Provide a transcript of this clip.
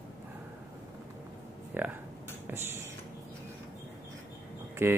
Ya, oke.